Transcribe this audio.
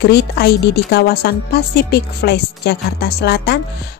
Grid ID di kawasan Pacific Place, Jakarta Selatan.